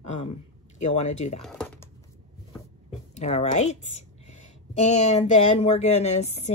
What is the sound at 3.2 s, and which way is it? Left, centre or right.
Speech, centre.